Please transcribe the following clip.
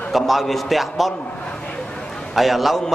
កុំឲ្យវាស្ទះបុណ្យ។ ហើយឥឡូវ។